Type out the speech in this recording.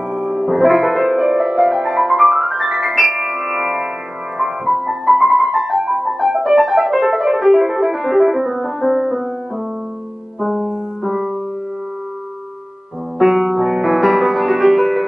(no speech)